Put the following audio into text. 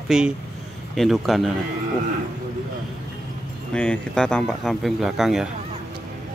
Sapi indukan ini. Nih kita tampak samping belakang ya.